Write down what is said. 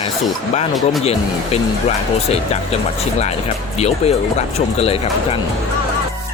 สูตรบ้านร่มเย็นเป็น dry process จากจังหวัดเชียงรายนะครับ เดี๋ยวไปรับชมกันเลยครับทุกท่าน